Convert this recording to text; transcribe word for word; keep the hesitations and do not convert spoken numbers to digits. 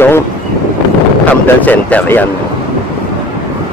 Yung Hamdan Center, ayan.